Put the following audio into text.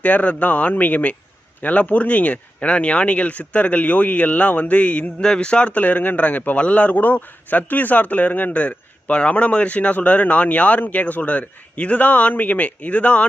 தேடுறது தான் ஆன்மீகமே. நல்லா புரிஞ்சிங்க. ஏன்னா ஞானிகள், சித்தர்கள், யோகிகள்லாம் வந்து இந்த விசாரத்தில் இருங்கன்றாங்க. இப்போ வள்ளலார் கூட சத் விசாரத்தில் இருங்கன்றார். இப்போ ரமண மகரிஷி என்ன சொல்கிறாரு? நான் யாருன்னு கேட்க சொல்கிறாரு. இதுதான் ஆன்மீகமே. இதுதான்.